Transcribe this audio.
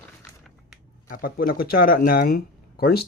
4 po na kutsara ng cornstarch.